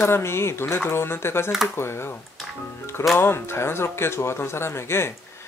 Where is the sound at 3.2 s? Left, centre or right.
Left.